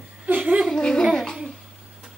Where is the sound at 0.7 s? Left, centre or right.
Centre.